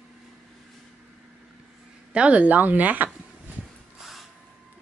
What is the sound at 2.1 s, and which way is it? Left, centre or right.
Speech, right.